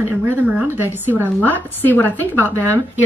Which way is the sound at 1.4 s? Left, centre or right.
Left.